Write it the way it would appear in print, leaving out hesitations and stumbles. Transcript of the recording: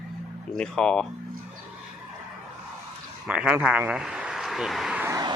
อยู่ในคอ หมายข้างทางนะ นี่